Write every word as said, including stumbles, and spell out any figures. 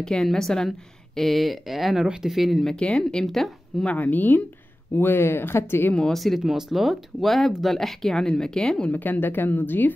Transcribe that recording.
مثلا آه، أنا رحت فين المكان، إمتى ومع مين، وخدت إيه وسيلة مواصلات، وأفضل احكي عن المكان، والمكان ده كان نظيف.